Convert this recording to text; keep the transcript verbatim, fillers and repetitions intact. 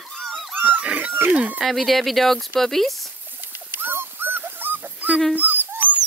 Abby Dabby dogs, puppies.